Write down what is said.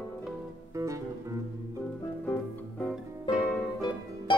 (no speech)